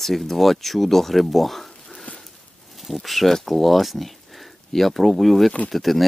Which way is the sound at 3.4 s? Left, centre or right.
Centre.